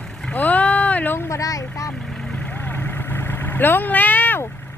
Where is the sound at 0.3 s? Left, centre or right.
Left.